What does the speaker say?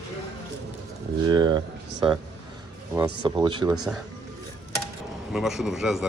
Є, все. У нас все вийшло. Ми машину вже.